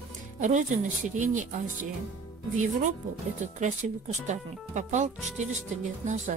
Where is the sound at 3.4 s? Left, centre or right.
Right.